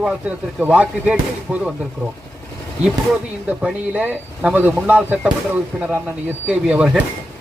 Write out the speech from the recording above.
சின்னத்திற்கு வாக்கு கேட்டு இப்போது வந்திருக்கிறோம். இப்போது இந்த பணியிலே நமது முன்னாள் சட்டமன்ற உறுப்பினர் அண்ணன் SKV அவர்கள்